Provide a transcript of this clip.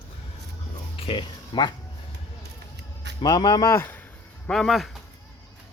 โอเค มา มา มา มา มา มา